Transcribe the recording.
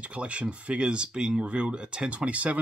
Collection figures being revealed at 10:27.